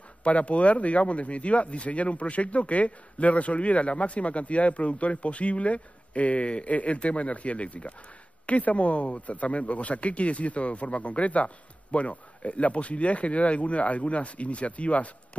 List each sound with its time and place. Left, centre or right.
0.2 s speech: left